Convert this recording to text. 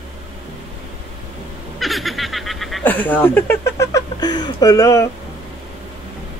9. Hala.